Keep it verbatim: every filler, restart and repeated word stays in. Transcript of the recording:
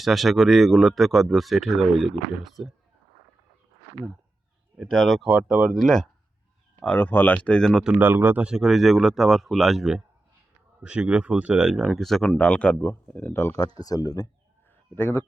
আশা করি এগুলোতে কদবেল সেট হয়ে যাবে। যে গুটি হচ্ছে, এটা আরও খাবার টাবার দিলে আরও ফল আসতে। এই যে নতুন ডালগুলোতে আশা করি যেগুলোতে আবার ফুল আসবে, খুব শীঘ্রই ফুল চলে আসবে। আমি কিছু এখন ডাল কাটবো, ডাল কাটতে চললে এটা কিন্তু।